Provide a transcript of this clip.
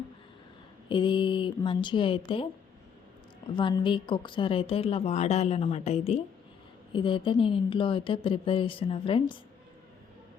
ఇది మంచిగా అయితే 1 వీక్ ఒకసారి అయితే ఇలా వాడాలన్నమాట. ఇదైతే నేను ఇంట్లో అయితే ప్రిపేర్ చేస్తున్నా ఫ్రెండ్స్.